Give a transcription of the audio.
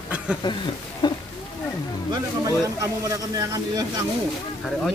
Mana kebanyakan kamu mereka neangan ieu sangu. Hari.